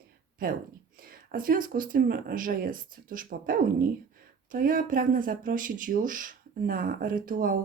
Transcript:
pełni. A w związku z tym, że jest tuż po pełni, to ja pragnę zaprosić już na rytuał.